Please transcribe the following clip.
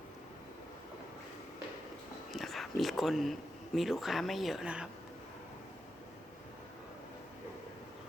นะครับ มีลูกค้าไม่เยอะนะครับ